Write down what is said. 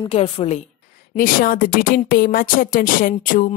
Carefully. Nishad didn't pay much attention to.